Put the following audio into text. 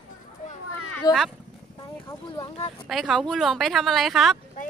ครับ ไปเขาภูหลวงครับ ไปเขาภูหลวงไปทำอะไรครับ ไป